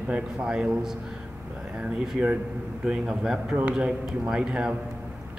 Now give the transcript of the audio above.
JPEG files, and if you're doing a web project, you might have